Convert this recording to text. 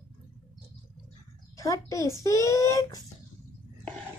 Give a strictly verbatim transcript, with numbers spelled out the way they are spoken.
thirty-six.